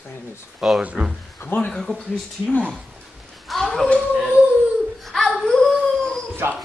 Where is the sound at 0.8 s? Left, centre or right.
Centre.